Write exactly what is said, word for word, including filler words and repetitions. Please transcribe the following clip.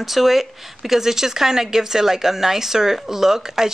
To it because it just kind of gives it like a nicer look. I